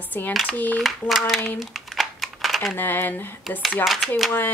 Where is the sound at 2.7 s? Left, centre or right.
Left.